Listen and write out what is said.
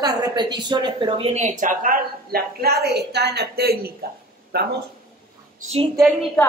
Repeticiones, pero bien hecha. Acá la clave está en la técnica. ¿Estamos? Sin técnica.